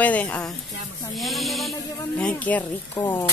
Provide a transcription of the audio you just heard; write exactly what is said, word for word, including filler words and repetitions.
Puede. Ah. Vean qué rico.